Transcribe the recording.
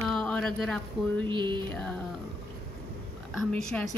और अगर आपको ये हमेशा ऐसे।